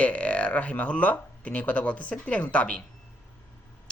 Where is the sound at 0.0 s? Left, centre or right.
Left.